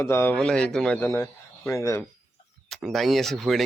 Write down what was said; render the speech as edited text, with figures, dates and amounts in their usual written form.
যাব বোলে সেইটো ময়দানে দাঙি আছে, ভৰি।